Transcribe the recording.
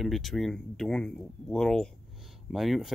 In between doing little minute